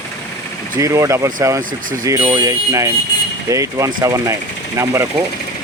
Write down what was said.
07760898179 నెంబరుకు.